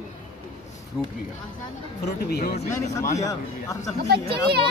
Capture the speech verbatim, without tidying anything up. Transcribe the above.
Fruit भी है। Fruit भी है। नहीं नहीं, सब्जी है, आप सब्जी है।